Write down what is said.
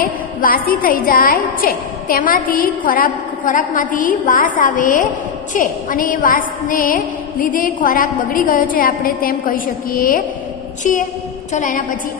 વાસી થઈ જાય છે. તેમાંથી ખોરાકમાંથી વાસ આવે છે અને એ વાસને લીધે ખોરાક બગડી ગયો છે આપણે તેમ કહી શકીએ છીએ. ચલો, એના પછી.